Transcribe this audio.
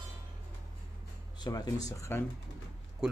شمعتين السخان.